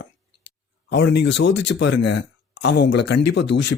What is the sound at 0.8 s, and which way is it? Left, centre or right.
Speech, left.